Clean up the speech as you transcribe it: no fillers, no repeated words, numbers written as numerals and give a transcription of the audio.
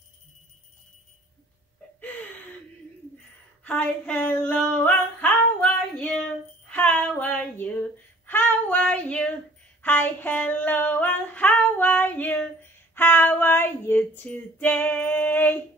Hi, hello, and how are you? How are you? How are you? Hi, hello, and how are you? How are you today?